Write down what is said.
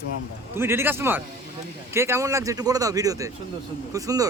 তুমি daily customer? কে কেমন লাগছে একটু বলে দাও ভিডিওতে। সুন্দর সুন্দর। খুব সুন্দর।